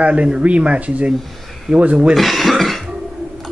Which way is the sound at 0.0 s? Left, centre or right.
Right.